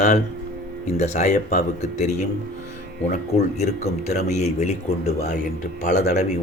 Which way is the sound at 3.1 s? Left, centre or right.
Left.